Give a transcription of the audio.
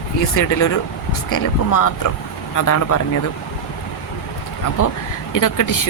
ഈ സൈഡിലൊരു സ്കലപ്പ് മാത്രം, അതാണ് പറഞ്ഞത്. അപ്പോൾ ഇതൊക്കെ ടിഷ്യൂ.